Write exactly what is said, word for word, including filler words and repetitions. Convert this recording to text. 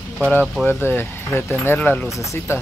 Para poder de, detener las lucecitas.